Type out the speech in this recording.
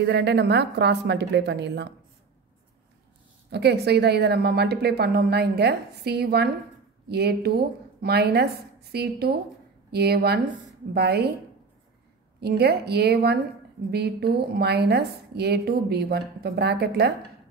இது ரெண்டையும் நம்ம கிராஸ் மல்டிப்ளை பண்ணிடலாம். ஓகே, ஸோ இதை நம்ம மல்டிப்ளை பண்ணோம்னா இங்கே C1 A2 minus C2 A1 by இங்கே A1 B2 minus A2 B1. இப்போ ப்ராக்கெட்டில்.